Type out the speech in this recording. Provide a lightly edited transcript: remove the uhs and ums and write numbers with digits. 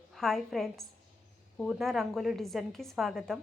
Hi friends, పూర్ణ రంగోలి డిజైన్కి స్వాగతం.